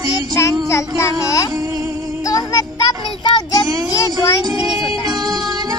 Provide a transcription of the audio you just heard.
ये पेन चलता है तो मैं तब मिलता हूँ जब ये ड्राइंग फिनिश होता है।